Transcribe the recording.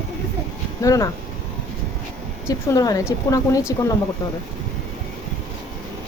ধরো না, চিপ সুন্দর হয় না, চিপ কোনাকুনি চিকন লম্বা করতে হবে।